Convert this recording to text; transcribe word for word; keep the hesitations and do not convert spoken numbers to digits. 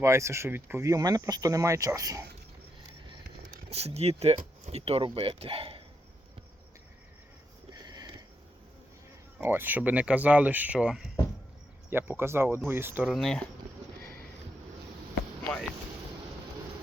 Сподіваюся, що відповів. У мене просто немає часу сидіти і то робити. Ось, щоб не казали, що я показав одної сторони. Має.